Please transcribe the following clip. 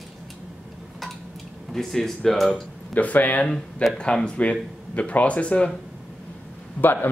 This is the fan that comes with the processor. But I'm